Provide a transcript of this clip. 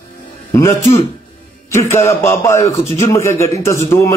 Nature jirkaaga baaba'ayo 50 jir markaa gaadhi intaas dawo.